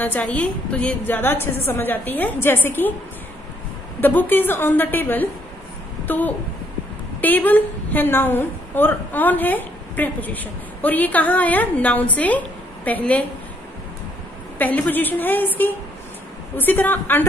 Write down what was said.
चाहिए तो ये ज्यादा अच्छे से समझ आती है। जैसे कि the book is on the table, तो टेबल है नाउन और ऑन है प्रेपोजिशन, और ये कहाँ आया? नाउन से पहले, पहली पोजीशन है इसकी। उसी तरह अंडर।